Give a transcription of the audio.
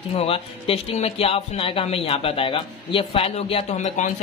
होगा। टेस्टिंग में क्या ऑप्शन आएगा हमें यहाँ पर बताएगा। ये फाइल हो गया तो हमें कौन सा